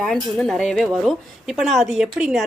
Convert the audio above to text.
Plants வந்து நிறையவே வரும். இப்போ நான் அது எப்படி